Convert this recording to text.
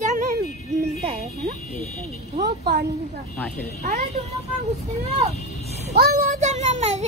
में मिलता है ना वो पानी का। माशाल्लाह। अरे तुम लोग कहाँ घुसते हो? और वो तो।